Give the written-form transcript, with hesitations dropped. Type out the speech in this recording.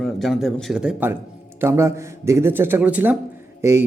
জানাতে এবং শেখাতে পারেন। তো আমরা দেখে দেওয়ার চেষ্টা করেছিলাম এই।